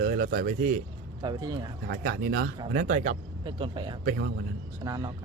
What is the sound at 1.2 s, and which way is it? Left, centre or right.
Speech, centre.